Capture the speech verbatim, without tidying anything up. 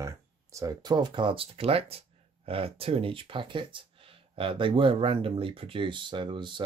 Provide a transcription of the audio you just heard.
So twelve cards to collect, uh, two in each packet. Uh, they were randomly produced, so there was